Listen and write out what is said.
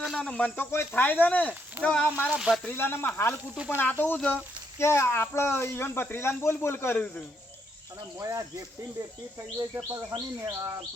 ને મન તો કોઈ થાય છે ને તો આ મારા ભત્રીજાને માં હાલ કૂટું, પણ આ તો હું છે કે આપણે ઈવન ભત્રીજાને બોલ બોલ કર્યું છે. અને મોયા જેપટી ને બેપટી થઈ ગઈ છે, પણ હની ને.